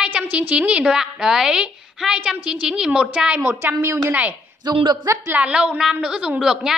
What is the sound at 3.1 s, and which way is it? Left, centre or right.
Speech, right.